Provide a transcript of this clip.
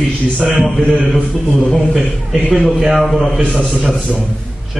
Staremo a vedere per il futuro, comunque è quello che auguro a questa associazione.